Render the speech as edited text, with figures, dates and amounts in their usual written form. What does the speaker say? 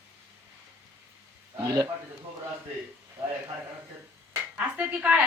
खोबरं असते, काय खारट असते. असते की काय.